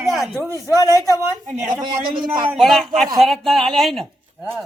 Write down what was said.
હજુ વિશ્વાસ નહીં તમને? પણ આ શરત ના આલે હે ને. હા.